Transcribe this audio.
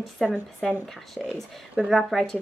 97% cashews with evaporated